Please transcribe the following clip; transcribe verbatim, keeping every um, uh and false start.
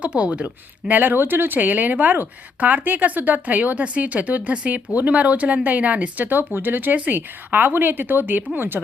పోవుదురు. నెల రోజులు చేయలేని వారు కార్తీక శుద్ధ త్రయోదశి, చతుర్దశి, పూర్ణిమ రోజులందైనా నిష్ఠతో పూజలు చేసి ఆవునేతితో దీపం ఉంచ.